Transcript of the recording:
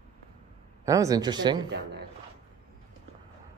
That was interesting. Down there.